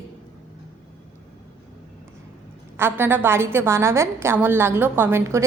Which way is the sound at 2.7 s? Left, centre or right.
Centre.